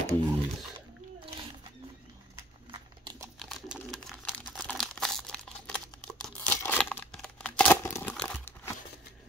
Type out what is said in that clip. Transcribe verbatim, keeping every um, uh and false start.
Peas.